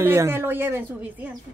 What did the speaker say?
Que lo lleven suficiente.